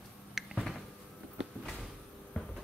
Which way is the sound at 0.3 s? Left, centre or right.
Centre.